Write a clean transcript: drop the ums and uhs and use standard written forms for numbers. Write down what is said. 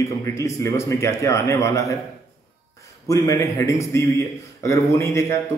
Completely syllabus में क्या क्या आने वाला है, पूरी मैंने हेडिंग्स दी हुई है। अगर वो नहीं देखा है तो।